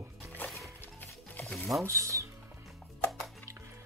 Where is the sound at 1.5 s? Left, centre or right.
Centre.